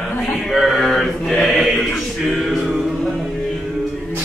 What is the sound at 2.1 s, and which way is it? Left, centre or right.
Music, centre.